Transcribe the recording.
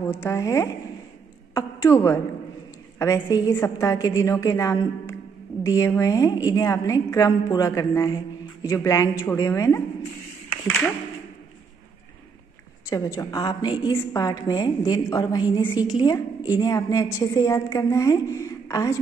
होता है अक्टूबर। अब ऐसे ही ये सप्ताह के दिनों के नाम दिए हुए हैं, इन्हें आपने क्रम पूरा करना है, ये जो ब्लैंक छोड़े हुए हैं ना, ठीक है। अच्छा बच्चों, आपने इस पाठ में दिन और महीने सीख लिया, इन्हें आपने अच्छे से याद करना है। आज।